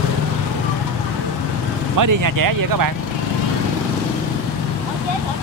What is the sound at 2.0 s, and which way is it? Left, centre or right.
Speech, right.